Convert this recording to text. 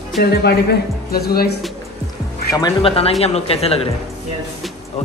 चल रहे पार्टी पे, let's go guys. Comment में बताना कि हम लोग कैसे लग रहे हैं। यस।